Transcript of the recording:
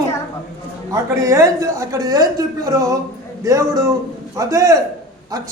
అక్కడ ఏం చెప్పారో దేవుడు అదే.